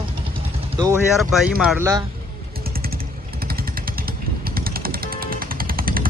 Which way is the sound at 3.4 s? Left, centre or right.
Right.